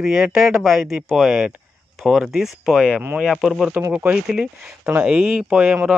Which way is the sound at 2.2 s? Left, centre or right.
Centre.